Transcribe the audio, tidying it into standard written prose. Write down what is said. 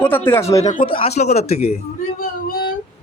কোথার থেকে আসলো এটা? কোথা আসলো কোথার থেকে? ওরে বাবা।